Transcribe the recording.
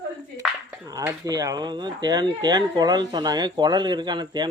ஆத்தி அவன் தான் தேன் குழல்னு சொன்னாங்க. குழல் இருக்கு, ஆனால் தேன்.